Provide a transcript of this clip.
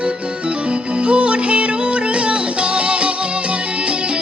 พูดให้รู้เรื่องก่อน